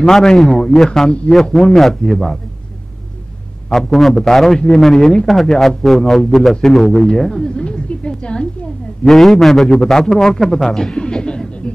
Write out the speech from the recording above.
ना रही हूँ, ये खून में आती है बात। आपको मैं बता रहा हूँ, इसलिए मैंने ये नहीं कहा कि आपको नौज़ुबिल्लाह सिल हो गई है। उसकी पहचान क्या है? यही मैं जो बता रहा हूँ, और क्या बता रहा हूँ।